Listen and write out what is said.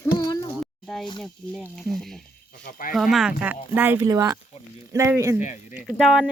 ได้แนวกินแรงแล้วทุกคนเลย พอมากะได้พี่เลยว่า ได้อันกระจอน